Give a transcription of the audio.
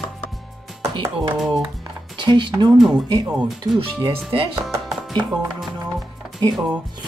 Io. Cześć Nunu, Io, tu już jesteś? Io, Nunu, Io.